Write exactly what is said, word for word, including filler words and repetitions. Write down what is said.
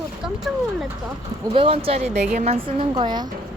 깜짝 놀랐다. 오백 원짜리 네 개만 쓰는 거야.